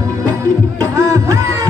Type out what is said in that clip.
(no speech)